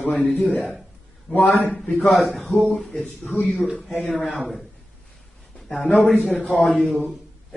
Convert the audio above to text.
Willing to do that. One, because it's who you're hanging around with. Now, nobody's going to call you.